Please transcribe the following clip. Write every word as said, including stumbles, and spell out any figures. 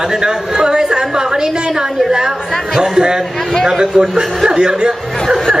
เนี่ยนะ พอไพศาลบอกอันนี้แน่นอนอยู่แล้ว ทองแทนนามสกุลเดียวเนี้ย